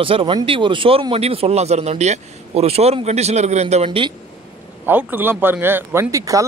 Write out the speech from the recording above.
Sir. வண்டி ஒரு showroom வண்டின்னு சொல்லலாம் சார். இந்த வண்டியை ஒரு ஷோரூம் கண்டிஷனில் இருக்கிற இந்த வண்டி அவுட்லுக்கெல்லாம் பாருங்கள். வண்டி.